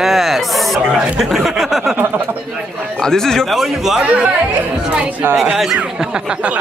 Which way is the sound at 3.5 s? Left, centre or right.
Centre.